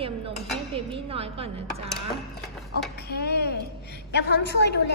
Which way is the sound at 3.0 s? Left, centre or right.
Left.